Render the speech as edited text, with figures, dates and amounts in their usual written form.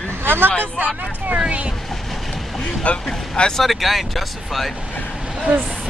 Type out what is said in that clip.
Oh, look, a cemetery. I saw the guy in Justified. This.